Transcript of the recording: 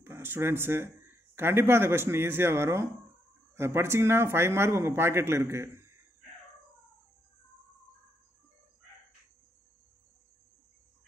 Students. கண்டிப்பாக அந்த question ஈஸியாக வரும். அதை படிச்சிங்கன்னா 5 மார்க் உங்கள் பாக்கெட்டில் இருக்குது.